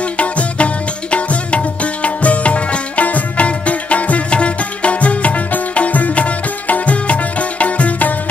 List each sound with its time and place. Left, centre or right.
0.0 s music: left